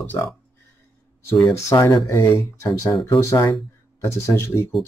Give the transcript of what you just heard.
Out. So we have sine of A times sine of cosine. That's essentially equal